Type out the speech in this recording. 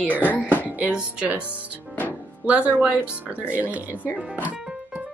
Here is just leather wipes. Are there any in here?